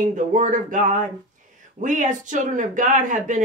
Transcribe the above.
The Word of God. We as children of God have been